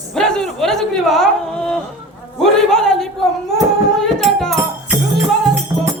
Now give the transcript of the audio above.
ఒరే సుగ్రీవా, ఉరి వదలి పొమ్ము ఇచట, ఉరి వదలి పొమ్ము.